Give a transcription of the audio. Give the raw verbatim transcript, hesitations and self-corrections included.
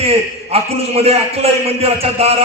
अकलूजमध्ये अकलाई मंदिराच्या दारा.